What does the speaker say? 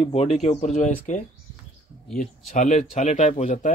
Body के ऊपर जो है इसके ये छाले छाले टाइप हो जाता है।